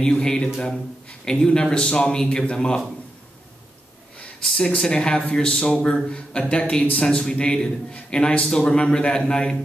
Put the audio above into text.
You hated them, and you never saw me give them up. 6.5 years sober, a decade since we dated, and I still remember that night.